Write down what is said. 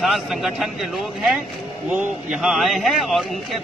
किसान संगठन के लोग हैं वो यहाँ आए हैं और उनके।